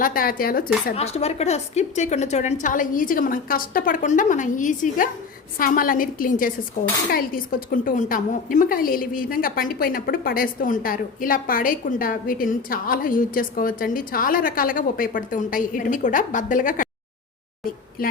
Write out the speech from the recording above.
ఎలా తయారు చేయాలో చూసారు. లాస్ట్ వరకు కూడా స్కిప్ చేయకుండా చూడండి. చాలా ఈజీగా మనం కష్టపడకుండా మనం ఈజీగా సామాన్లు అనేది క్లీన్ చేసేసుకోవచ్చు. నిమ్మకాయలు తీసుకొచ్చుకుంటూ ఉంటాము. నిమ్మకాయలు ఈ విధంగా పండిపోయినప్పుడు పడేస్తూ ఉంటారు. ఇలా పడేయకుండా వీటిని చాలా యూజ్ చేసుకోవచ్చండి. చాలా రకాలుగా ఉపయోగపడుతూ ఉంటాయి. వీటిని కూడా బద్దలుగా ఇలా.